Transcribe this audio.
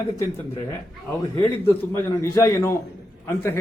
ಏನಾಗುತ್ತೆ ಅಂತಂದ್ರೆ, ಅವ್ರು ಹೇಳಿದ್ದು ತುಂಬಾ ಜನ ನಿಜ ಏನೋ ಅಂತ.